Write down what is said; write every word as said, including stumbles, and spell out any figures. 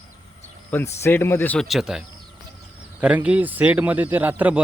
पण सेडमध्ये स्वच्छता आहे, कारण की सेडमध्ये ते रात्रभर.